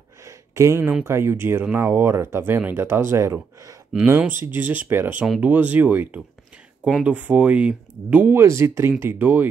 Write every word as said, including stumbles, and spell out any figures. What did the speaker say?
Quem não caiu dinheiro na hora, tá vendo? Ainda tá zero. Não se desespera, são duas e oito. Quando foi duas e trinta e dois,